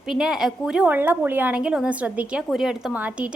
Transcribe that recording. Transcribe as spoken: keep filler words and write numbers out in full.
പിന്നെ കുരു ഉള്ള പുളിയാണെങ്കിൽ ഒന്ന് ശ്രദ്ധിക്കുക, കുരു എടുത്ത് മാറ്റിയിട്ട്.